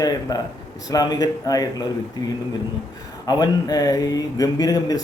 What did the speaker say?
ആയിട്ടുള്ള ഇസ്ലാമികൻ ആയിട്ടുള്ള ഒരു വ്യക്തി വീണ്ടും വരുന്നു. അവൻ ഈ ഗംഭീര ഗംഭീര.